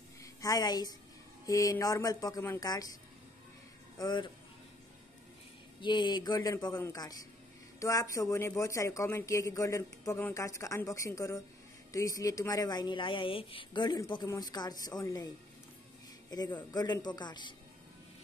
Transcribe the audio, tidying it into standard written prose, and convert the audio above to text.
Hi guys, ये normal Pokemon cards और ये है golden Pokemon cards. तो आप सबों ने बहुत सारे कमेंट किए कि golden Pokemon cards का अनबॉक्सिंग करो, तो इसलिए तुम्हारे भाई ने लाया है golden Pokemon cards online. ये देखो गोल्डन पोकार्ड्स।